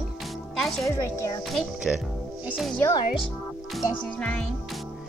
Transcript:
That's yours right there, okay? Okay. This is yours. This is mine.